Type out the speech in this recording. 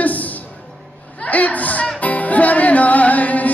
It's very nice.